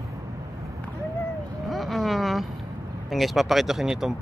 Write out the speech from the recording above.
Yan guys, papakita ko sa inyo itong